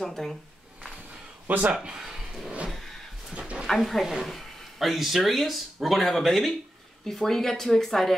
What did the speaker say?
Something. What's up? I'm pregnant. Are you serious? We're going to have a baby? Before you get too excited,